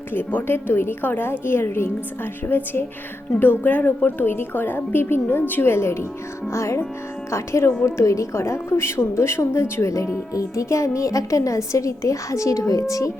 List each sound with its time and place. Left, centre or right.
0.4 s a woman's voice: left
5.6 s speech: left
6.5 s speech: left
7.9 s a woman's voice: left